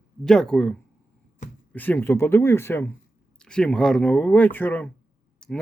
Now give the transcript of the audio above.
Дякую всім, хто подивився. Всім гарного вечора.